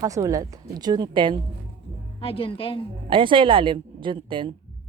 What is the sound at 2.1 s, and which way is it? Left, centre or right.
Speech, left.